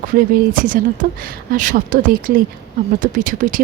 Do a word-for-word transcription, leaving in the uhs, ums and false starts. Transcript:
ঘুরে বেরিয়েছি জানো তো। আর সব তো দেখলেই, আমরা তো পিঠে পিঠে।